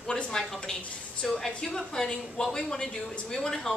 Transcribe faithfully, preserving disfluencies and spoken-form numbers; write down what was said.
What is my company? So at Cupid Planning, what we want to do is we want to help.